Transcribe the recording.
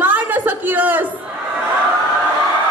मार्न सकियोस्।